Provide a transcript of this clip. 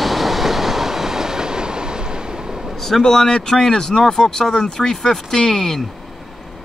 Symbol on that train is Norfolk Southern 315.